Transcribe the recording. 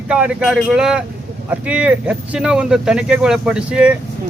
ಅಧಿಕಾರಿಗಳ ಅತಿ ಹೆಚ್ಚಿನ ಒಂದು ತನಿಖೆಗೆ ಒಳಪಡಿಸಿ.